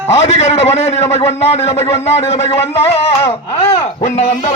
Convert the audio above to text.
ஆதிகருடவனே நிலைமைக்கு வண்ணா, நிலைமைக்கு வண்ணா, நிலைமைக்கு வண்ணா. உன்னை அந்த.